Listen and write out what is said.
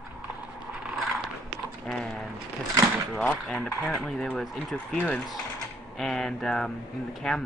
And test models are off, and apparently there was interference and in the cam.